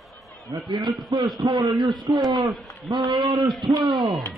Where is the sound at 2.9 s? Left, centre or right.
Right.